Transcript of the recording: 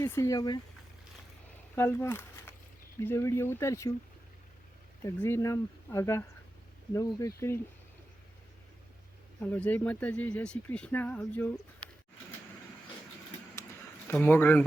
છીએ હવે કાલમાં બીજો વિડીયો ઉતારશું. તગજી નામ આગા નવું કંઈક કરીને. હાલો, જય માતાજી, જય શ્રી કૃષ્ણ, આવજો. તો મોગરન.